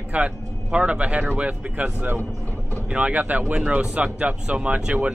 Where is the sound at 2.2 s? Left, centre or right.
Left.